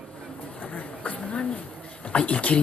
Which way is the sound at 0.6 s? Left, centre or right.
Left.